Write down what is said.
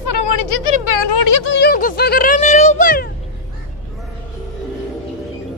शर्म आनी चाहिए, तेरी बहन रोड़ी है, तू ये गुस्सा कर रहा है मेरे ऊपर।